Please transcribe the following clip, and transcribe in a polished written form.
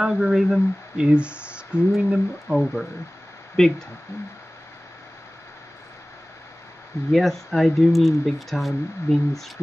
Algorithm is screwing them over. Big time. Yes, I do mean big time being.